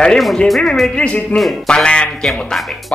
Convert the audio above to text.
अरे मुझे भी मिमिक्री सीखनी है। प्लान के मुताबिक।